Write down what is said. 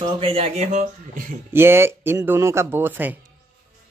सो के जागे हो। ये इन दोनों का बॉस है।